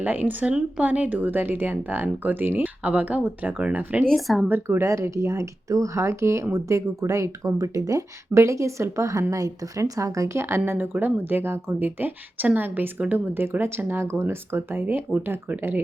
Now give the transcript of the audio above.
ಇನ್ನು ಸ್ವಲ್ಪನೇ ದೂರದಲ್ಲಿದೆ ಅಂತ ಅನ್ಕೋತೀನಿ. ಆವಾಗ ಉತ್ತರ ಕೊಡೋಣ ಫ್ರೆಂಡ್ಸ್. ಸಾಂಬಾರು ಕೂಡ ರೆಡಿ ಆಗಿತ್ತು. ಹಾಗೆ ಮುದ್ದೆಗೂ ಕೂಡ ಇಟ್ಕೊಂಡ್ಬಿಟ್ಟಿದ್ದೆ. ಬೆಳಗ್ಗೆ ಸ್ವಲ್ಪ ಅನ್ನ ಇತ್ತು ಫ್ರೆಂಡ್ಸ್, ಹಾಗಾಗಿ ಅನ್ನನೂ ಕೂಡ ಮುದ್ದೆಗೆ ಹಾಕ್ಕೊಂಡಿದ್ದೆ. ಚೆನ್ನಾಗಿ ಬೇಯಿಸ್ಕೊಂಡು ಮುದ್ದೆ ಕೂಡ ಚೆನ್ನಾಗಿ ಒಣಸ್ಕೋತಾ ಇದೆ. ಊಟ ಕೂಡ ರೆಡಿ.